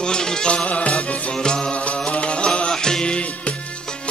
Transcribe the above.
طاب فراحي.